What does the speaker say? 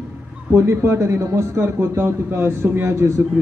पोनीपाठ आनी नमस्कार करता तुका सोमया जेजू.